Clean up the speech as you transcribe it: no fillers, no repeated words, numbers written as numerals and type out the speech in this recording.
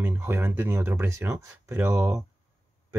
Obviamente tiene otro precio, ¿no? Pero.